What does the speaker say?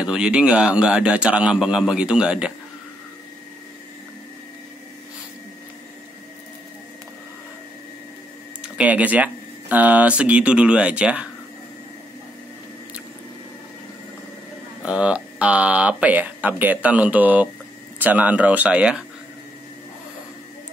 Tuh, jadi nggak ada acara ngambang-ngambang gitu, nggak ada. Oke ya guys ya, segitu dulu aja. Apa ya, updatean untuk Channa Andrao saya.